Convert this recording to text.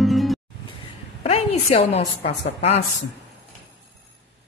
Para iniciar o nosso passo a passo,